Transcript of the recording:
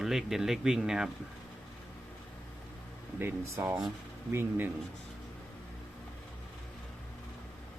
เลขเด่นเลขวิ่งนะครับ เด่น2วิ่ง1